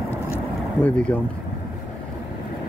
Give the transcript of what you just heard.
Where have you gone?